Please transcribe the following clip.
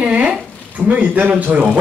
예. 분명히 이때는 저희 어머니.